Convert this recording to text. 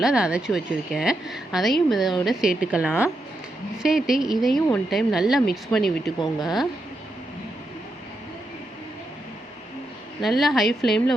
அதை அரைச்சி வச்சுருக்கேன். அதையும் இதோட சேர்த்துக்கலாம். சேர்த்து இதையும் ஒன் டைம் நல்லா மிக்ஸ் பண்ணி விட்டுக்கோங்க. நல்லா ஹை ஃப்ளேமில்.